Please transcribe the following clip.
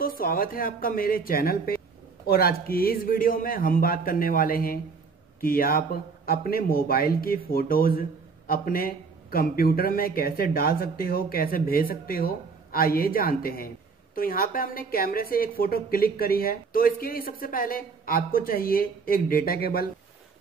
तो स्वागत है आपका मेरे चैनल पे। और आज की इस वीडियो में हम बात करने वाले हैं कि आप अपने मोबाइल की फ़ोटोज़ अपने कंप्यूटर में कैसे डाल सकते हो, कैसे भेज सकते हो, आइए जानते हैं। तो यहाँ पे हमने कैमरे से एक फ़ोटो क्लिक करी है। तो इसके लिए सबसे पहले आपको चाहिए एक डेटा केबल।